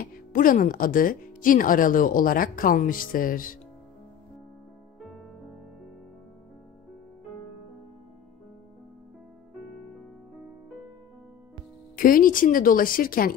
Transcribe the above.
Buranın adı Cin Aralığı olarak kalmıştır. Köyün içinde dolaşırken